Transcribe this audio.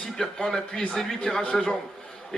Puis reprend un appui et c'est lui qui arrache la jambe.